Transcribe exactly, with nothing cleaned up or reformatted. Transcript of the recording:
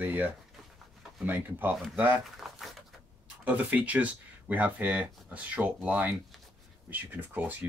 The, uh, the main compartment there. Other features, we have here a short line, which you can of course use.